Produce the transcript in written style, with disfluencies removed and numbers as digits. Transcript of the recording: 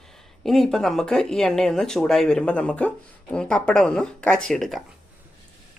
ഇനിയിപ്പം നമുക്ക് ഈ എണ്ണയൊന്ന് ചൂടായി വരുമ്പോൾ നമുക്ക് പപ്പടം ഒന്ന് കാച്ചിയെടുക്കാം.